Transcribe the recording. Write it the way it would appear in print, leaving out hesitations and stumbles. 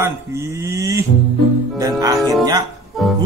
Wih. Dan akhirnya.